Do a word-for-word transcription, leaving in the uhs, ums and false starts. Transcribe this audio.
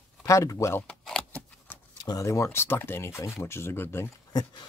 Padded well. Uh, they weren't stuck to anything, which is a good thing.